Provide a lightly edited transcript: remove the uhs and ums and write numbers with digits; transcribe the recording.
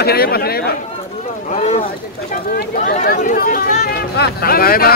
Sini aja, Pak, sini aja, Pak. Tangga ya, Pak.